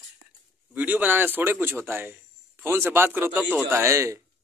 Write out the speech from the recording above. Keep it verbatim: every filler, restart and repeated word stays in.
Video बनाने से थोड़े कुछ होता है, फोन से बात करो तब तो होता है।